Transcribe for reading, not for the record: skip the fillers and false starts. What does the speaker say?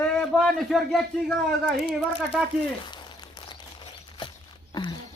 बानेश्वर गॅसची ही बरं का टाकी.